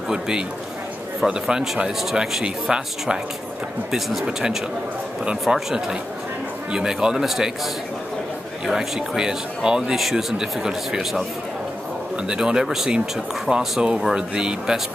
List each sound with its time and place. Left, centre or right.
0.1 s speech: centre
8.6 s speech: centre
12.3 s speech: centre